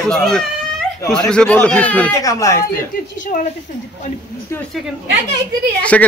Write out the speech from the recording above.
फुसफुसे बल्ल फिसफुल। के काम लाग्यो यस्तो? त्यो चिसोवाला त्यस्तो हुन्छ, अलिक त्यो सेकेन्ड। सेकेन्ड।